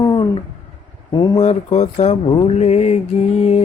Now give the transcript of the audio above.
উমার কথা ভুলে গিয়ে।